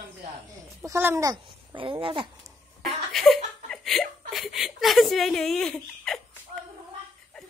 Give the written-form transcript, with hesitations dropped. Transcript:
मा खालामदों? माइरं जावदों। लाजिबाय नुयो।